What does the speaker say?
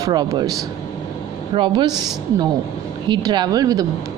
Robbers. Robbers, no. He traveled with a